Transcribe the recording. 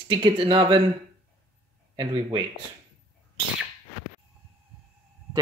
Stick it in oven and we wait.